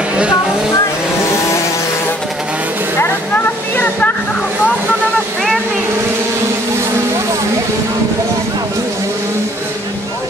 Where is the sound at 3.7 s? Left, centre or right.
Left.